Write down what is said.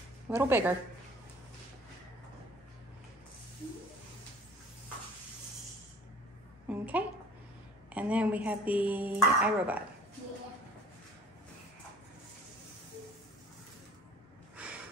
A little bigger. Okay. And then we have the iRobot. Yeah.